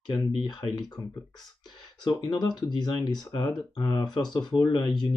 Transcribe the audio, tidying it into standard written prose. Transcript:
can be highly complex. So in order to design this ad, first of all, you